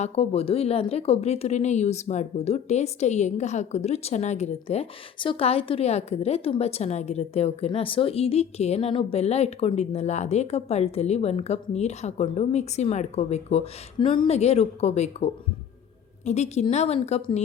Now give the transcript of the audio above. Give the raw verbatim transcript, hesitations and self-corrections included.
ಹಾಕೋಬೋದು, ಇಲ್ಲಾಂದರೆ ಕೊಬ್ಬರಿ ತುರಿನೇ ಯೂಸ್ ಮಾಡ್ಬೋದು. ಟೇಸ್ಟ್ ಹೆಂಗೆ ಹಾಕಿದ್ರೂ ಚೆನ್ನಾಗಿರುತ್ತೆ. ಸೊ ಕಾಯಿ ತುರಿ ಹಾಕಿದ್ರೆ ತುಂಬ ಚೆನ್ನಾಗಿರುತ್ತೆ, ಓಕೆನಾ? ಸೊ ಇದಕ್ಕೆ ನಾನು ಬೆಲ್ಲ ಇಟ್ಕೊಂಡಿದ್ನಲ್ಲ, ಅದೇ ಕಪ್ ಅಳತೆಲಿ ಒಂದು ಕಪ್ ನೀರು ಹಾಕ್ಕೊಂಡು ಮಿಕ್ಸಿ ಮಾಡ್ಕೋಬೇಕು, ನುಣ್ಣಗೆ ರುಬ್ಕೋಬೇಕು. ಇದಕ್ಕಿನ್ನ ಒಂದು ಕಪ್ ನೀರು.